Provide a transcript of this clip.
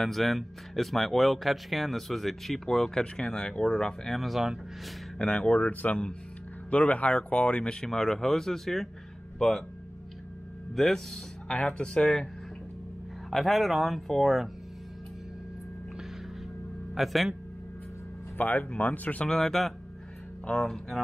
In. It's my oil catch can. This was a cheap oil catch can that I ordered off of Amazon, and I ordered some little bit higher quality Mishimoto hoses here. But this, I have to say, I've had it on for I think 5 months or something like that. And